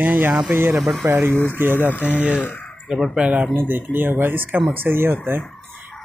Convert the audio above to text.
यहाँ पे ये रबड़ पैड यूज़ किए जाते हैं। ये रबड़ पैड आपने देख लिया होगा। इसका मकसद ये होता है।